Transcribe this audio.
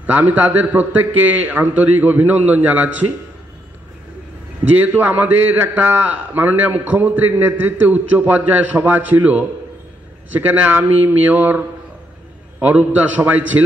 তা আমি তাদের প্রত্যেককে আন্তরিক অভিনন্দন জানাচ্ছি। যেহেতু আমাদের একটা মাননীয় মুখ্যমন্ত্রীর নেতৃত্বে উচ্চ পর্যায়ে সভা ছিল, সেখানে আমি, মেয়র, অরূপদা সবাই ছিলাম।